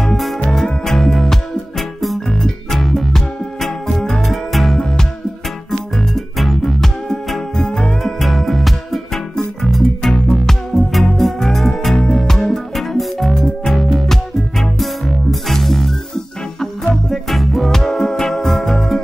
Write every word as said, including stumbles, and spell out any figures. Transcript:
A complex world.